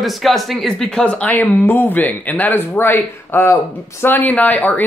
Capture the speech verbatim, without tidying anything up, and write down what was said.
Disgusting is because I am moving, and that is right. Uh, Sonia and I are in